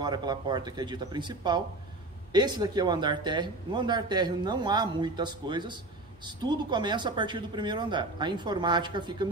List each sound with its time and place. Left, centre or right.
0.0 s speech: centre